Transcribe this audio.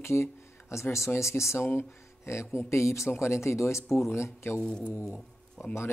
Que as versões que são com o PY42 puro, né? Que é a